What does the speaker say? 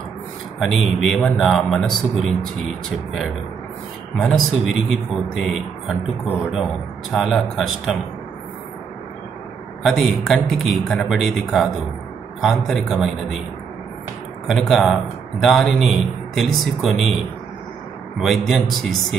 అని వేమన్న మనస్సు గురించి చెప్పాడు. మనస్సు విరిగిపోతే అంటుకోవడం చాలా కష్టం. అది కంటికి కనబడేది కాదు, ఆంతరికమైనది. కనుక దానిని తెలుసుకొని వైద్యం చేసే.